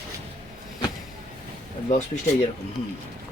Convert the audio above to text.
Blouse পিসটা এরকম।